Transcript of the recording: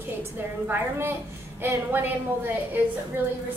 To their environment. And one animal that is really